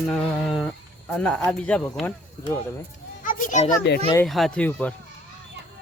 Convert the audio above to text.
અને આ બીજા ભગવાન જુઓ તમે, આ બેઠા હાથી ઉપર.